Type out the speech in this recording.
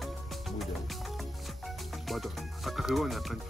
뭐죠? 맞아. 아까 그건 약간.